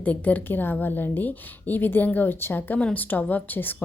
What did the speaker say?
దగ్గరికి రావాలండి. ఈ విధంగా వచ్చాక మనం స్టవ్ ఆఫ్ చేసుకో.